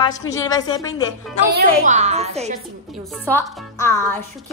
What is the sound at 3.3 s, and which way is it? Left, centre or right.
Music, centre.